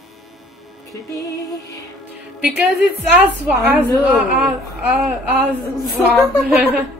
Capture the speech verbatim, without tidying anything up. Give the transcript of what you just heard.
Creepy. Because it's Aswang. I know. Aswang.